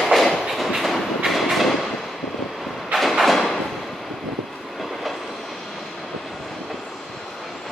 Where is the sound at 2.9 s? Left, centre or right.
Centre.